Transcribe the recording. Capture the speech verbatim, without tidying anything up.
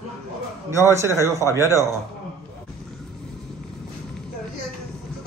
你好，这里还有发别的啊。